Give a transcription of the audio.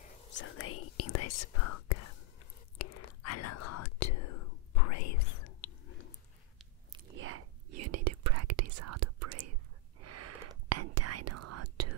So then in this book, I learn how to breathe. Yeah, you need to practice how to breathe. And I know how to.